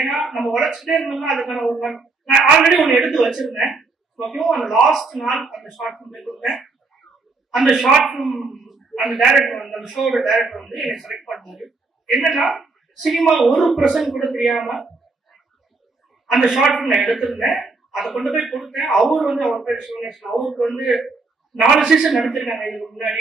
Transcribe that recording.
ஏன்னா நம்ம உழைச்சிட்டே இருந்தோம்னா அதுக்கான ஒரு நாள் நான் ஆல்ரெடி ஒன்று எடுத்து வச்சிருந்தேன். ஓகேவா? அந்த லாஸ்ட் நாள் அந்த ஷார்ட் ஃபிலிம் போய் கொடுத்தேன். அந்த ஷார்ட் ஃபிலிம் அந்த டைரக்டர் வந்து, அந்த ஷோவோட டைரக்டர் வந்து என்னை செலக்ட் பண்ணாரு. என்னன்னா சினிமா 1% கூட தெரியாம அந்த ஷார்ட் ஃபிலிம் நான் எடுத்திருந்தேன். அதை கொண்டு போய் கொடுத்தேன். அவர் வந்து, அவர் பேர் சிவனேசன், அவருக்கு வந்து 4 சீசன் நடத்திருக்காங்க இதுக்கு முன்னாடி.